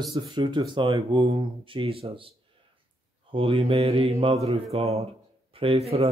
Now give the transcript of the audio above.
Is the fruit of thy womb, Jesus. Holy Mary, Mother of God, pray for us.